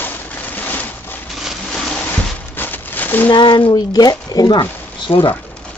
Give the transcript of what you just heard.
And then we get... Hold on. Slow down.